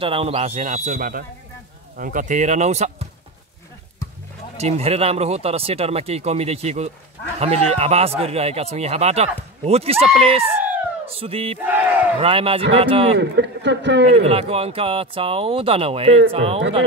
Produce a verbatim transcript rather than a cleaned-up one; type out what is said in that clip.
आउनु भएको छैन आप्चोरबाट। अङ्क तेह्र नौ छ। टिम धेरै राम्रो हो तर सेटरमा केही कमी देखिएको हामीले आभास गरिरहेका छौँ यहाँबाट। उत्कृष्ट प्लेस सुदीप रायमाझीबाट। यति बेलाको अङ्क चौध नौ है, चौध।